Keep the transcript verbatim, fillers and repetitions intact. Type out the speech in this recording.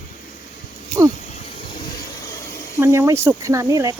อืม มันยังไม่สุกขนาดนี้เลย